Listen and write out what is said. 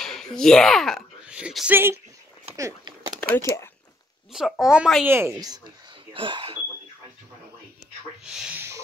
Yeah! See? Okay. These are all my games.